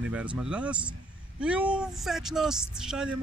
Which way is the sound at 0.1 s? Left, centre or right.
Centre.